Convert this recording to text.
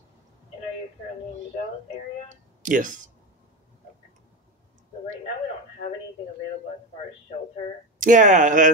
And are you currently in the Dallas area? Yes. Okay. So right now we don't have anything available as far as shelter. Yeah,